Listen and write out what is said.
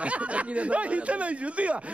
Ahí está la disyuntiva.